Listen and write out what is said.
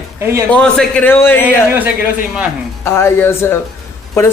Ella, o se creó ella. Ella misma se creó esa imagen. Ay, o sea, por eso.